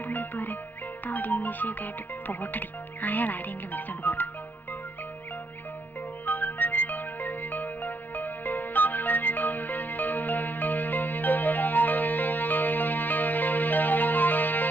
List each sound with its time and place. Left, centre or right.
0.0 s music: left
1.0 s speech: left
6.2 s music: left